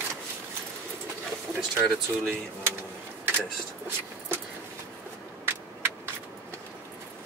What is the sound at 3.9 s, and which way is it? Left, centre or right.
Vehicle, right.